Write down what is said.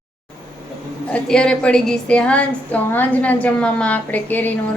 અત્યારે પડી ગઈ છે હાંજ, તો હાંજના જમવામાં આપણે કેરીનો.